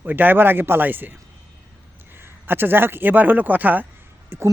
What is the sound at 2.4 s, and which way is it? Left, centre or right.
A man's voice, right.